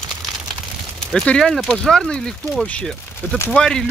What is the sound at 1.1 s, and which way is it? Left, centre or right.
Speech, centre.